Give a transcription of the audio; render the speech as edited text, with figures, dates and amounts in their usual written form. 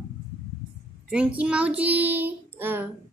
Drink emoji.